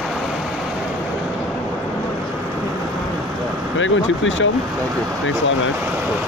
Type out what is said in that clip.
Can I go in too, please, Sheldon? Thank you. Thanks a lot, man.